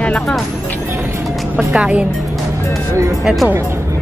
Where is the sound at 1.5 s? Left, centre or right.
Centre.